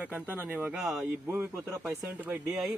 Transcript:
ಅಂತ ನಾನು ಇವಾಗ ಈ ಭೂಮಿಪುತ್ರ 575 DI.